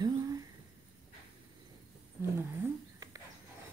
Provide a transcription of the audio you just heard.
No.